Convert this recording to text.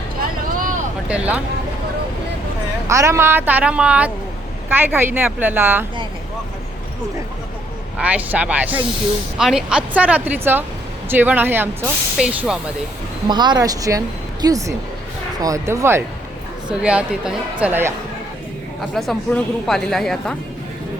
हॉटेलला. आरामात आरामात, काय घाई नाही आपल्याला. आय शाबाश. Thank you. आणि आजचा रात्रीचं जेवण आहे आमचं पेशवामध्ये, Maharashtrian cuisine for the world. सगळे आत येत आहे, चला या. आपला संपूर्ण ग्रुप आलेला आहे आता.